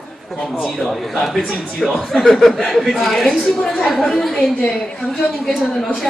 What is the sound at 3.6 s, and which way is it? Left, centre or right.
A woman's voice, centre.